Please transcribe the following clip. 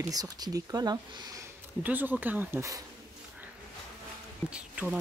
Les sorties d'école, hein, 2,49 €. Un petit tour dans